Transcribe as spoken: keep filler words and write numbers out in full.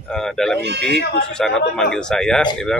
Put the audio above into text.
Uh, dalam mimpi Bu Susana tuh manggil saya, dia bilang,